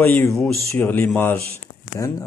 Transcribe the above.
Voyez-vous sur l'image؟ إذن.